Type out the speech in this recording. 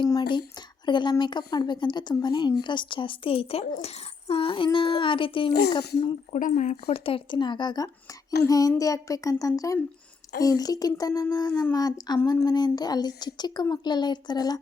ಮಾಡಿ ಅವ್ರಿಗೆಲ್ಲ ಮೇಕಪ್ ಮಾಡಬೇಕಂದ್ರೆ ತುಂಬಾ ಇಂಟ್ರೆಸ್ಟ್ ಜಾಸ್ತಿ ಐತೆ. ಇನ್ನು ಆ ರೀತಿ ಮೇಕಪ್ನು ಕೂಡ ಮಾಡಿಕೊಡ್ತಾ ಇರ್ತೀನಿ ಆಗಾಗ. ಇನ್ನು ಮೆಹಂದಿ ಹಾಕ್ಬೇಕಂತಂದರೆ ಇಲ್ಲಿಗಿಂತ ನಾನು ನಮ್ಮ ಅಮ್ಮನ ಮನೆ ಅಂದರೆ ಅಲ್ಲಿ ಚಿಕ್ಕ ಚಿಕ್ಕ ಮಕ್ಕಳೆಲ್ಲ ಇರ್ತಾರಲ್ಲ.